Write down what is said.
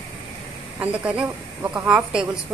అందుకని ఒక half table spoon.